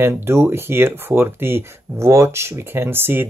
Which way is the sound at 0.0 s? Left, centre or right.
Right.